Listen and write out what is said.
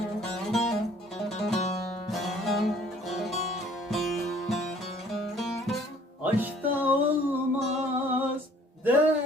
Aşkta olmaz.